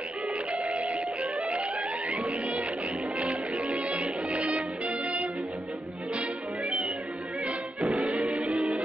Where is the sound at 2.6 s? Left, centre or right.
Right.